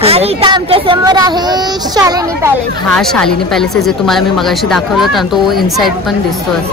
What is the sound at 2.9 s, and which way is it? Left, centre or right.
A woman's voice, centre.